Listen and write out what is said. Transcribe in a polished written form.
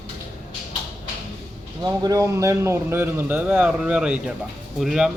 ഇത് നമുക്കൊരു 1,800-ന്റെ വരുന്നുണ്ട്. വേറൊരു വെറൈറ്റി കേട്ടോ. 1 ഗ്രാം.